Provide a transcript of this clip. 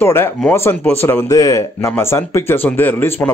Motion போஸ்டரை வந்து நம்ம சன் பிக்சர்ஸ் வந்து ரிலீஸ் பண்ண.